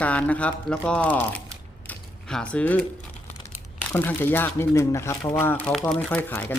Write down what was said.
การนะครับ แล้วก็ หาซื้อ ค่อนข้างจะยากนิดนึงนะครับ เพราะว่าเขาก็ไม่ค่อยขายกัน